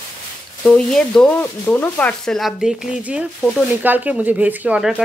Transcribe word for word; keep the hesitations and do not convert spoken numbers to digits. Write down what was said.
तो ये दो दोनों पार्सल आप देख लीजिए, फ़ोटो निकाल के मुझे भेज के ऑर्डर कर।